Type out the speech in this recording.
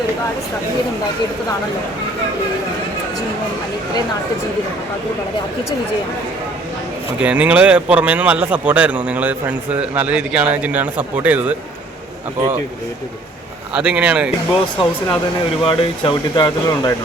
ഒരുപാട് സ്ട്രഗിൾ ചെയ്ത് ഉണ്ടാക്കിയെടുത്തതാണല്ലോ ഈ ജിമ്മും അല്ലെങ്കിൽ ഇത്രയും നാളത്തെ ജീവിതം. അപ്പോൾ അത് വളരെ അർഹിച്ച വിജയമാണ്. ഓക്കെ, നിങ്ങൾ പുറമേ നിന്ന് നല്ല സപ്പോർട്ടായിരുന്നു. നിങ്ങൾ ഫ്രണ്ട്സ് നല്ല രീതിക്കാണ് ജിന്റോനെ സപ്പോർട്ട് ചെയ്തത്. അപ്പോൾ അതെങ്ങനെയാണ്? ബിഗ് ബോസ് ഹൗസിനകത്ത് തന്നെ ഒരുപാട് ചവിട്ടിത്താഴ്ത്തലുകൾ ഉണ്ടായിട്ടുണ്ട്.